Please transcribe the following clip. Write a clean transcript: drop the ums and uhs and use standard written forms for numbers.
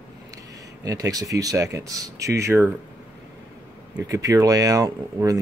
And it takes a few seconds. Choose your computer layout. We're in the